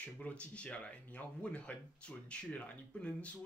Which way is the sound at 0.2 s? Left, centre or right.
Left.